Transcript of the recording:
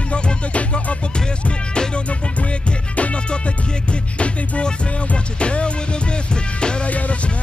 On the trigger of a biscuit. They don't know I'm wicked when I start to kick it. If they raw sound, watch it down with a mystic. Better yet, a snap.